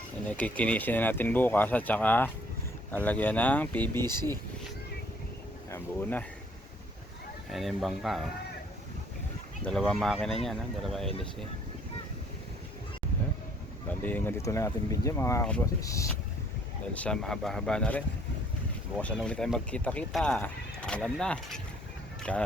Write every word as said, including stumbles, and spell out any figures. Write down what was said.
Yan, kikinisin na natin bukas at saka lalagyan ng P V C. Ayan, buo na. Ayan yung bangka, oh. Dalawa makina niya, no? Dalawa L C. Ayan. Bali, hanggang dito lang ating video mga kaboses. Dahil sa mahaba-haba na rin. Bukas na ulit tayo magkita-kita. Alam na.